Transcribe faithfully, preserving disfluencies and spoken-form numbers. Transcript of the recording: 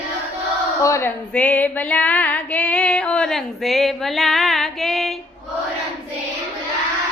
ઔરંગઝેબ લાગે, ઔરંગઝેબ લાગે.